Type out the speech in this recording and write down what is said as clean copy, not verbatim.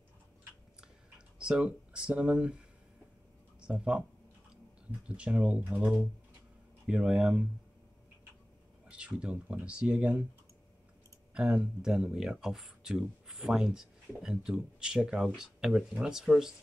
So cinnamon, Safa, the general hello, here I am, which we don't want to see again. And then we are off to find and to check out everything. Let's first